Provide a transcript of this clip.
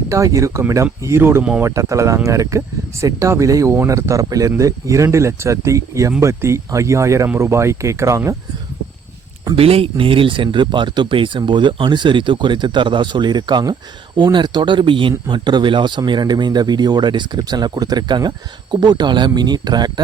செட்டா இருக்கும் இடம் ஈரோடு மாவட்டத்தில் தாங்க இருக்குது. செட்டா விலை ஓனர் தரப்பிலிருந்து 2,85,000 ரூபாய் கேட்குறாங்க. விலை நேரில் சென்று பார்த்து பேசும்போது அனுசரித்து குறைத்து தரதா சொல்லியிருக்காங்க. ஓனர் தொடர்பு எண் மற்றும் விலாசம் இரண்டுமே இந்த வீடியோவோட டிஸ்கிரிப்ஷனில் கொடுத்துருக்காங்க. குபோட்டால மினி டிராக்டர்.